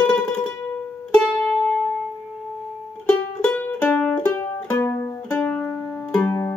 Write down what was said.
(no speech)